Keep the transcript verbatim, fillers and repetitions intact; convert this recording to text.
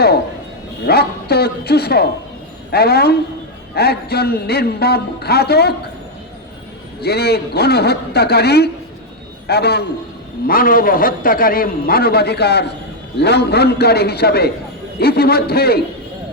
রক্ত চুষক এবং একজন নির্মম ঘাতক, যিনি গণহত্যাকারী এবং মানব হত্যাকারী, মানবাধিকার লঙ্ঘনকারী হিসাবে ইতিমধ্যেই।